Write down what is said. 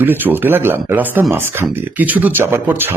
তুলে চলতে লাগলাম রাস্তার মাঝখান দিয়ে। কিছু দূর যাবার পর।